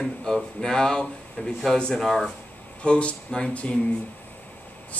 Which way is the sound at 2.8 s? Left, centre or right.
Left.